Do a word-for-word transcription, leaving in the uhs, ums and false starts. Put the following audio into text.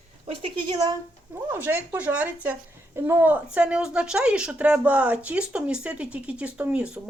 Ось такі діла. Ну, а вже як пожариться. Ну, це не означає, що треба тісто місити тільки тістомісом.